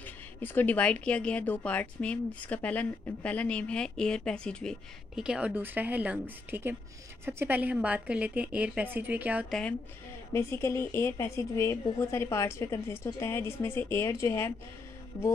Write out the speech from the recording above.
इसको डिवाइड किया गया है दो पार्ट्स में, जिसका पहला पहला नेम है एयर पैसेजवे, ठीक है, और दूसरा है लंग्स, ठीक है। सबसे पहले हम बात कर लेते हैं एयर पैसेजवे क्या होता है। बेसिकली एयर पैसेजवे बहुत सारे पार्ट्स पे कंसिस्ट होता है, जिसमें से एयर जो है वो।